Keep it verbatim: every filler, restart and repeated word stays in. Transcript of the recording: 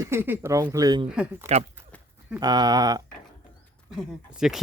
ร้องเพลงกับ อ่า เสีย